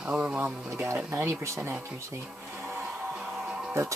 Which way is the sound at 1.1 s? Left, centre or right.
Right.